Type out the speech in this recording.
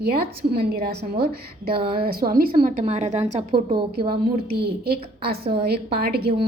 याच मंदिरासमोर स्वामी समर्थ महाराजांचा फोटो किंवा मूर्ती, एक असं एक पाट घेऊन.